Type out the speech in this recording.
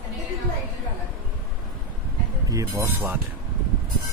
ये बहुत स्वाद है।